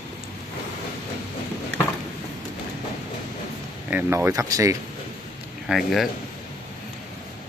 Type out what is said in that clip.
Nội thất xe, hai ghế.